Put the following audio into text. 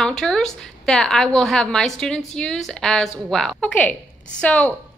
Counters that I will have my students use as well. Okay, so